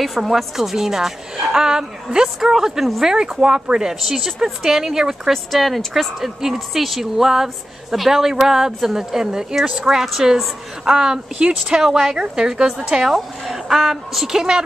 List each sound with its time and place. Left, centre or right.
0.0 s speech: centre
3.2 s speech: right
5.3 s speech: centre
11.3 s speech: right
11.8 s speech: centre